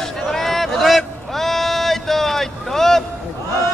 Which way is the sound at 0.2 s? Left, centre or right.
Centre.